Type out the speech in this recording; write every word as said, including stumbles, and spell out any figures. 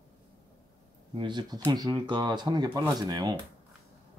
이제 부품 주니까 찾는 게 빨라지네요.